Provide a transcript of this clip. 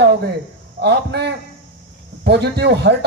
आओगे। आपने पॉजिटिव हर।